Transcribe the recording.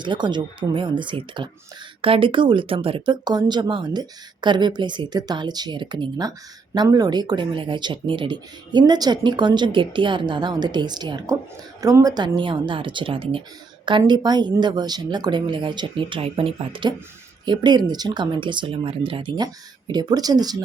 கொஞ்சம் உப்புமே வந்து சேர்த்துக்கலாம். கடுகு, உளுத்தம் பருப்பு, கொஞ்சமாக வந்து கருவேப்பிலை சேர்த்து தாளித்து இறக்குனிங்கன்னா நம்மளுடைய குடைமிளகாய் சட்னி ரெடி. இந்த சட்னி கொஞ்சம் கெட்டியாக இருந்தால் தான் வந்து டேஸ்டியாக இருக்கும். ரொம்ப தண்ணியாக வந்து அரைச்சிடாதீங்க. கண்டிப்பாக இந்த வேர்ஷனில் குடைமிளகாய் சட்னி ட்ரை பண்ணி பார்த்துட்டு எப்படி இருந்துச்சுன்னு கமெண்ட்டில் சொல்ல மறந்துடாதீங்க. வீடியோ பிடிச்சிருந்துச்சுன்னா.